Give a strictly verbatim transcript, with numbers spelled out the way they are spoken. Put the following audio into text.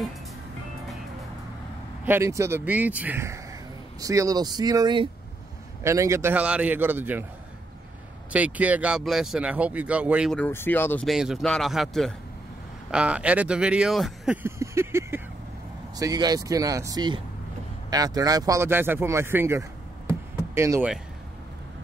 Heading to the beach, see a little scenery, and then get the hell out of here, go to the gym. Take care, God bless, and I hope you got were able to see all those names. If not, I'll have to uh, edit the video so you guys can uh, see after. And I apologize, I put my finger in the way.